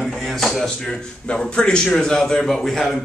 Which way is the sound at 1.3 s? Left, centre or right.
Left.